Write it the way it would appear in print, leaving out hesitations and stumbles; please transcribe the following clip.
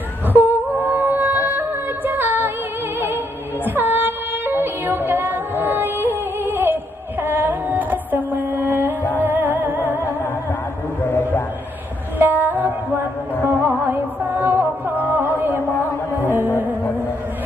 หัวใจ ฉันอยู่ไกล เธอเสมอ นับวันคอยเฝ้าคอยมองเมื่อ